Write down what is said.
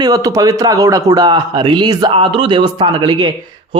ಇವತ್ತು ಪವಿತ್ರ ಗೌಡ ಕೂಡ ರಿಲೀಸ್ ಆದರೂ ದೇವಸ್ಥಾನಗಳಿಗೆ.